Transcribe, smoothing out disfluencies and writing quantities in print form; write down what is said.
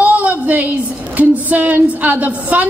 All of these concerns are the